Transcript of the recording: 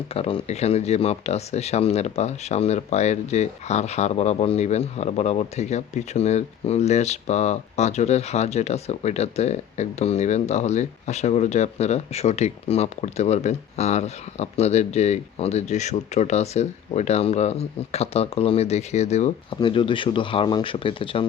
কারণ এখানে যে মাপটা আছে সামনের পা, সামনের পায়ের যে হাড়, হাড় বরাবর নেবেন, হাড় বরাবর থেকে পিছনের লেজ বা পাঁজরের হাড় যেটা আছে ওইটাতে একদম নেবেন, তাহলে আশা করি যে আপনারা সঠিক মাপ করতে পারবেন। আর আপনাদের যে আমাদের যে সূত্রটা আছে ওইটা আমরা খাতা কলমে দেখিয়ে দেব। আপনি যদি শুধু হাড় মাংস পেতে চান।